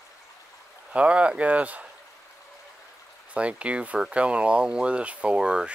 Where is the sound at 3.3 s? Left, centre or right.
Centre.